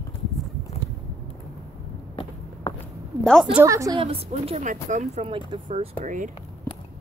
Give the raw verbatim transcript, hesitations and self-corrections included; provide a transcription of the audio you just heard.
Don't joke. I actually have a splinter in my thumb from like the first grade.